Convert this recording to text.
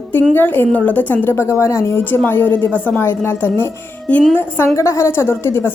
തിങ്കൾ എന്നുള്ളത് ചന്ദ്രഭഗവാന് അനുയോജ്യമായ ഒരു ദിവസമായതിനാൽ തന്നെ ഇന്ന് സങ്കടഹര ചതുർത്ഥി ദിവസം.